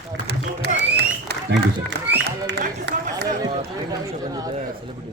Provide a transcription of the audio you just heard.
Thank you sir.